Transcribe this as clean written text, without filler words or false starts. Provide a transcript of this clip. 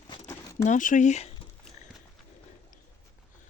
Нашої.